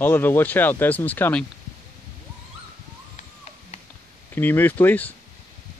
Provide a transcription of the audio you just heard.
Oliver, watch out, Desmond's coming. Can you move, please?